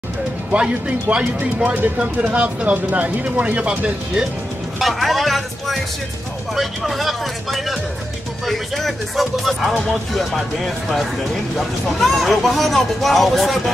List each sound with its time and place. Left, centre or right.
0.5 s speech: centre
4.7 s speech: centre